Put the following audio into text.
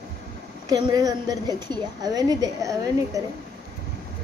कैमरे के अंदर देख लिया, હવે नहीं करे।